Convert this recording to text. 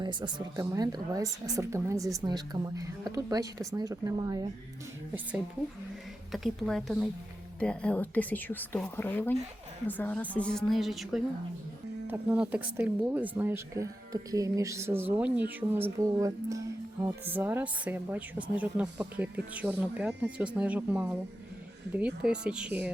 Весь асортимент зі знижками. А тут, бачите, знижок немає. Ось цей був такий плетений 1100 гривень зараз зі знижечкою. Так, ну на текстиль були знижки, такі міжсезонні чомусь були. А от зараз я бачу знижок навпаки, під Чорну п'ятницю знижок мало. 2000.